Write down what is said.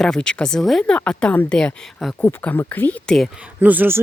Травичка зелена, а там, де купками квіти, ну, зрозуміло.